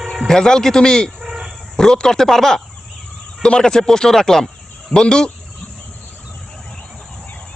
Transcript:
ভেজাল কি তুমি রোধ করতে পারবা? তোমার কাছে প্রশ্ন রাখলাম বন্ধু।